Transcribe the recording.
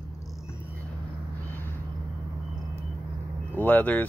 Leather